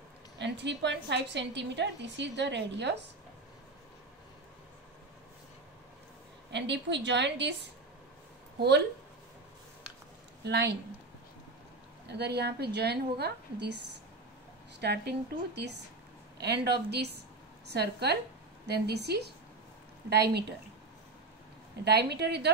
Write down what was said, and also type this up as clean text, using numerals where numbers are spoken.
and 3.5 centimeter, this is the radius. And if we join this whole line, अगर यहाँ पे join होगा this starting to this end of this circle, then this is diameter. Diameter is the